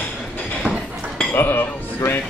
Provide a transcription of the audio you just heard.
Uh-oh, the grain.